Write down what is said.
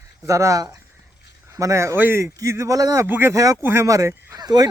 যারা মানে ওই কি যে বলে না, বুকে থেকে কুহে মারে, তো ওই।